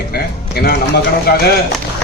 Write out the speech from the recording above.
நினைக்கிறேன். ஏன்னா நம்ம கனவுக்காக.